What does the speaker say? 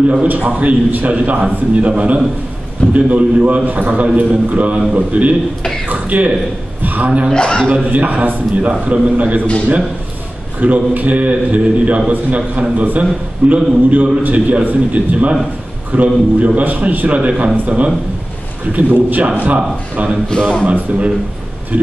논리하고 정확하게 일치하지도 않습니다만은 북의 논리와 다가가려는 그러한 것들이 크게 반향을 가져다 주지는 않았습니다. 그런 맥락에서 보면 그렇게 되리라고 생각하는 것은 물론 우려를 제기할 수는 있겠지만 그런 우려가 현실화될 가능성은 그렇게 높지 않다라는 그러한 말씀을.